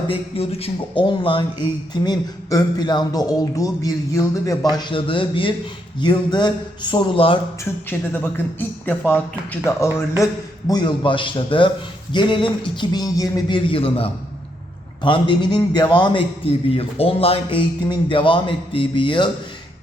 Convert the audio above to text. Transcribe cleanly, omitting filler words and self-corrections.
Bekliyordu çünkü online eğitimin ön planda olduğu bir yıldı ve başladığı bir yıldı. Sorular Türkçe'de de bakın ilk defa Türkçe'de ağırlık bu yıl başladı. Gelelim 2021 yılına. Pandeminin devam ettiği bir yıl, online eğitimin devam ettiği bir yıl.